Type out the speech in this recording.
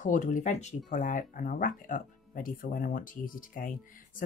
Cord will eventually pull out and I'll wrap it up ready for when I want to use it again. So